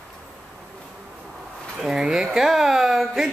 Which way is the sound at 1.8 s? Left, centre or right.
Centre.